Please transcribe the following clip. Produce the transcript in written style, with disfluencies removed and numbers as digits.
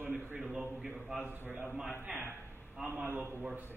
Going to create a local Git repository of my app on my local workstation.